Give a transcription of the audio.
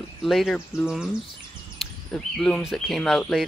Later blooms, the blooms that came out later.